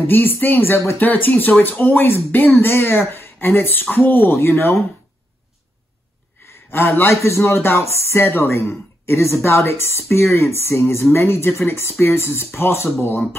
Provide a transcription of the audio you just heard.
These things that were 13. So it's always been there and it's cool, you know. Life is not about settling. It is about experiencing as many different experiences as possible and